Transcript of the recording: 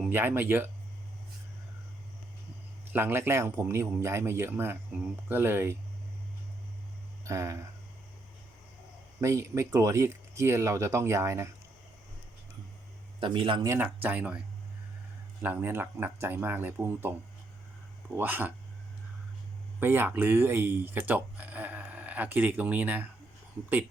ผมย้ายมาเยอะ รังแรกๆของผมนี่ผมย้ายมาเยอะมาก ผมก็เลย ไม่กลัวที่เราจะต้องย้ายนะ แต่มีรังเนี้ยหนักใจหน่อย รังเนี้ยหนักใจมากเลยพูดตรง เพราะว่า ไม่อยากรื้อไอ้กระจก อะคริลิกตรงนี้นะ ผมติด